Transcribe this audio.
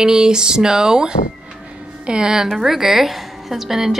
Snow, and Ruger has been in.